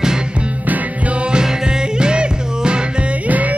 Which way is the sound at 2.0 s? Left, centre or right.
Right.